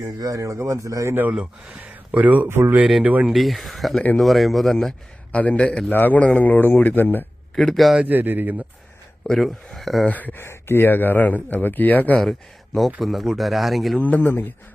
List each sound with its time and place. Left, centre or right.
0.0 s speech: right
1.3 s speech: right
3.3 s speech: centre
5.3 s a man's voice: left
5.9 s speech: left
7.5 s speech: centre
8.0 s speech: right
9.2 s speech: centre
10.1 s speech: left
10.3 s speech: left
12.1 s speech: centre
14.0 s speech: left